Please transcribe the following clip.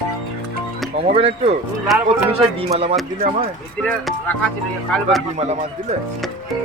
কম হবে না একটু? ও, তুমি সেই ডিমালা মাছ দিলে আমায়? ভিতরে রাখা ছিল, কাল। ডিমালা মাছ দিলে।